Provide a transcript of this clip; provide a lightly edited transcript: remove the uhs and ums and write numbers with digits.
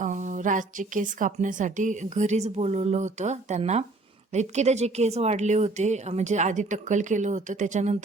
राजचे केस कापण्यासाठी घरीच बोलवलं होतं त्यांना. इतके त्याचे केस वाढले होते, म्हणजे आधी टक्कल केलं होतं, त्याच्यानंतर.